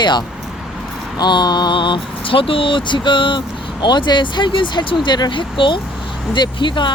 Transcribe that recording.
저도 지금 어제 살균 살충제를 했고 이제 비가